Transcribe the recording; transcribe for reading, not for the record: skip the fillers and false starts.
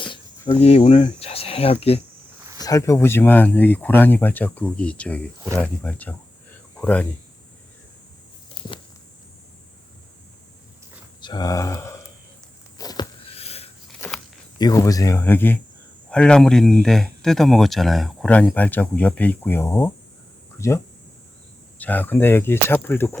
여기 오늘 자세하게 살펴보지만 여기 고라니 발자국이 있죠. 여기 고라니 발자국, 고라니. 자, 이거 보세요. 여기 활나물 있는데 뜯어 먹었잖아요. 고라니 발자국 옆에 있고요. 그죠? 자, 근데 여기 차풀도.